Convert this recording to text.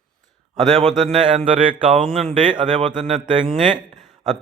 അതേപോലെ തന്നെ എന്താ പറയുക, കവുങ്ങുണ്ട്. അതേപോലെ തന്നെ തെങ്ങ്.